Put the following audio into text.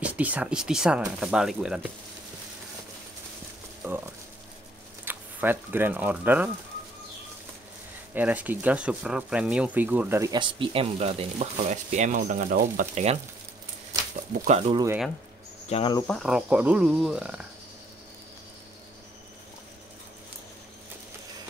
Istisar, istisar, terbalik gue tadi. Oh. Fate Grand Order Ereshkigal Super Premium Figure dari SPM berarti ini. Bah, kalau SPM mah udah nggak ada obat ya kan. Kita buka dulu ya kan. Jangan lupa rokok dulu.